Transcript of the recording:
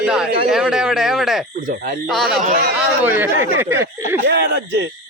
എവിടെ എവിടെ എവിടെ? അതാ പോയി, ആ പോയി. ഏതജ്ജ്?